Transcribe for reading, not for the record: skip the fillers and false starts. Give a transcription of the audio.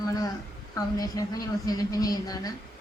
നമ്മൾ ഫൗണ്ടേഷനൊക്കെ യൂസ് ചെയ്തിട്ട് ചെയ്യുന്നതാണ്.